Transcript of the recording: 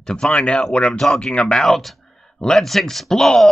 To find out what I'm talking about, let's explore!